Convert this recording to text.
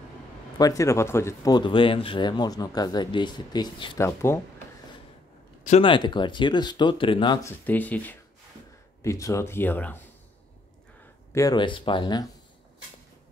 Квартира подходит под ВНЖ, можно указать 200 тысяч в топу. Цена этой квартиры 113 500 евро. Первая спальня.